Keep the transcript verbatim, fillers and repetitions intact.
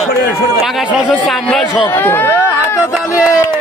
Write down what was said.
পাঙাশ মাছের চামড়াই শক্ত।